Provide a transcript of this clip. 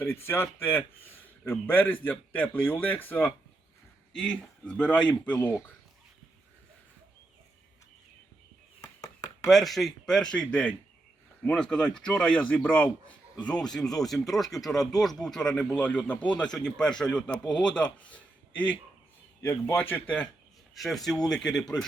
30 березня, теплий Олекса. І збираємо пилок. Перший день. Можна сказати, вчора я зібрав зовсім зовсім трошки. Вчора дощ був, вчора не була льотна погода, сьогодні перша льотна погода. І, як бачите, ще всі вулики не пройшли.